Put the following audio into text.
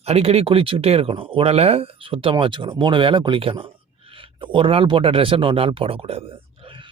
அடிக்கடி குளிச்சுக்கிட்டே இருக்கணும். உடலை சுத்தமாக வச்சுக்கணும். 3 வேளை குளிக்கணும். ஒரு நாள் போட்ட ட்ரெஸ்ஸை இன்னொரு நாள் போடக்கூடாது.